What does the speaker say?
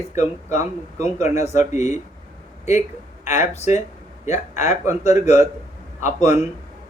काम कम करण्यासाठी एक ॲप्स आहे. या ॲप अंतर्गत आपण.